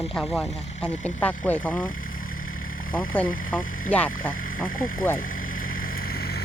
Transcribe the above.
ถาวรค่ะ อันนี้เป็นป่ากล้วยของเพิ่นของญาติค่ะ ของคู่กล้วย